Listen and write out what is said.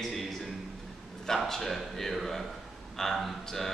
80s and the Thatcher era, and